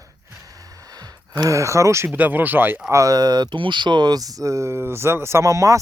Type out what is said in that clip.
Хороший буде врожай, тому що сама маса.